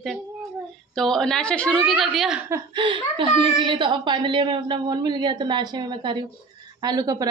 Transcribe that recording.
तो नाश्ता शुरू भी कर दिया करने के लिए। तो अब फाइनली हमें अपना फ़ोन मिल गया। तो नाश्ते में मैं खा रही हूँ आलू का पराठा।